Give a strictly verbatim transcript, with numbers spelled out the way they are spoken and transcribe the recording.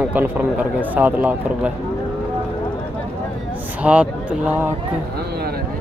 Confirm कर गए सात लाख रुपए, सात लाख।